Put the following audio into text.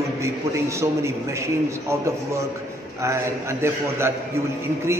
Would be putting so many machines out of work, and therefore that you will increase.